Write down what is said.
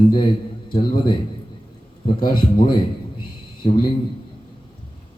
Sanjay Chalwade, Prakash Mule, Shivling.